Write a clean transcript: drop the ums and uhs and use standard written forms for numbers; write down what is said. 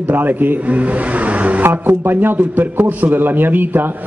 Che ha accompagnato il percorso della mia vita.